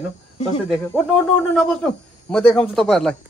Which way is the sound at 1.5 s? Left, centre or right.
Centre.